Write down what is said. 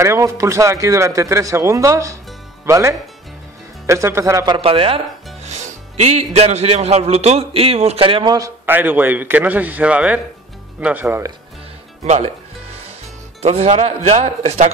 Haríamos pulsar aquí durante 3 segundos, ¿vale? Esto empezará a parpadear y ya nos iríamos al Bluetooth y buscaríamos Airwave, que no sé si se va a ver, no se va a ver. Vale. Entonces ahora ya está.